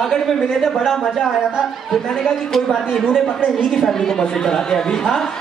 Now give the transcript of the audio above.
वागड़ में मिले थे, बड़ा मजा आया था। फिर मैंने कहा कि कोई बात नहीं, इन्होंने पकड़े, इन्हीं की फैमिली को मजे कराते अभी। हाँ।